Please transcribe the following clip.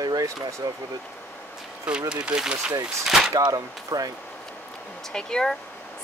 Erase myself with it for really big mistakes. Got him. Prank. You take your